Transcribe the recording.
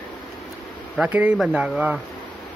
राखी नहीं बंधा का।